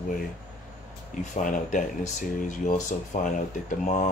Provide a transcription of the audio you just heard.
Away. You find out that in the series. You also find out that the mom